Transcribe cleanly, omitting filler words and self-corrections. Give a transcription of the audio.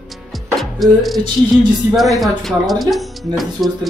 እቺ hinge ሲበራ አይታችሁታል አይደለ? እነዚህ ሶስት።